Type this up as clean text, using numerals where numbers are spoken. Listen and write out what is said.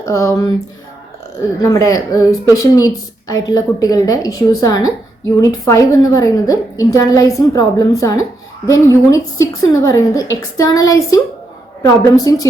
നമ്മുടെ special needs ആയിട്ടുള്ള കുട്ടികളുടെ ഇഷ്യൂസാണ്. യൂണിറ്റ് 5 എന്ന് പറയുന്നത് ഇന്റേണലൈസിങ് പ്രോബ്ലംസ് ആണ്. Then unit 6 എന്ന് പറയുന്നത് എക്സ്റ്റേണലൈസിങ് പ്രോബ്ലംസ് ഇൻ.